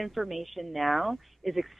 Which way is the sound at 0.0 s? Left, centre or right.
Centre.